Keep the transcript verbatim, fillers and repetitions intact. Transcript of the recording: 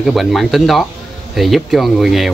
Cái bệnh mãn tính đó thì giúp cho người nghèo.